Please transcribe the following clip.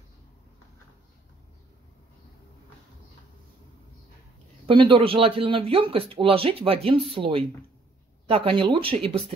Помидоры желательно в емкость уложить в один слой. Так они лучше и быстрее.